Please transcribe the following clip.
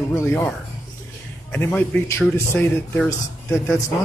really are. And it might be true to say that that's not.